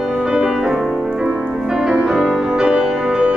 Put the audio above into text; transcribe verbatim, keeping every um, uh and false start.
(no speech)